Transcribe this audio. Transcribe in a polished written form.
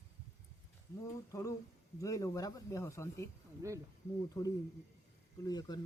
હું થોડું જોઈ લઉં, બરાબર? બેહો શાંતિ. જોઈ લો. હું થોડી પેલું એ કરી.